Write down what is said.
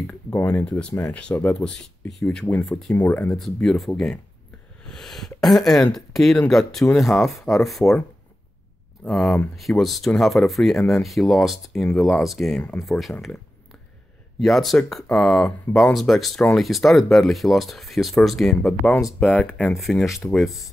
Going into this match. So that was a huge win for Timur, and it's a beautiful game. And Caden got 2.5 out of 4. He was 2.5 out of 3, and then he lost in the last game, unfortunately. Jacek bounced back strongly. He started badly. He lost his first game, but bounced back and finished with